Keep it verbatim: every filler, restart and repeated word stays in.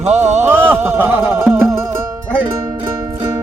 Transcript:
ঘর।